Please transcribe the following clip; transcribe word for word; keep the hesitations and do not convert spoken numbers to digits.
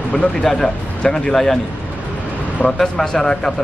Gubernur tidak ada, jangan dilayani. Protes masyarakat.